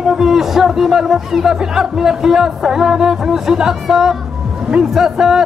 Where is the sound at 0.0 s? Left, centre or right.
Centre.